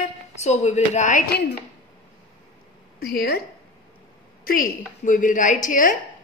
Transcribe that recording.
So we will write in here 3. We will write here.